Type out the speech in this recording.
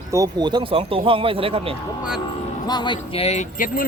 ตัวผู้ทั้งสองตัวห้องไว้เท่าไหรครับนี่ ผมมาห้องไว้70,000